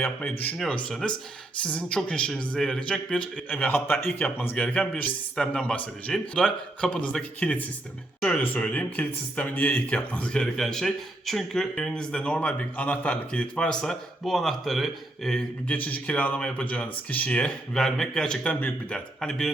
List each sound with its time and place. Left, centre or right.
0.0 s a man's voice: left
0.9 s speech: centre
3.5 s a man's voice: left
4.5 s speech: centre
14.3 s speech: centre
15.4 s speech: left
17.7 s speech: centre